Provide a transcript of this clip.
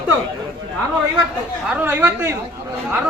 650, 655, 600.